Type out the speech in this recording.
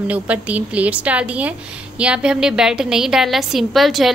हमने ऊपर 3 प्लेट्स डाल दी हैं। यहाँ पे हमने बेल्ट नहीं डाला, सिंपल जो है।